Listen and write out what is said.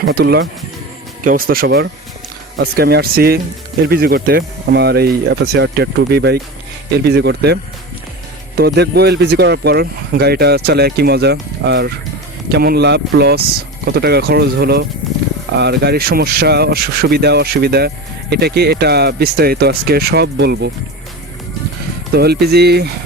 রহমতুল্লাহ, কি অবস্থা সবার? আজকে আমি আসছি এলপিজি করতে, আমার এই Apache RTR 2V bike LPG করতে। তো দেখবো এলপিজি করার পর গাড়িটা চালায় কি মজা আর কেমন লাভ লস, কত টাকা খরচ হলো, আর গাড়ির সমস্যা সুবিধা অসুবিধা এটা কি, এটা বিস্তারিত আজকে সব বলবো। তো এলপিজি।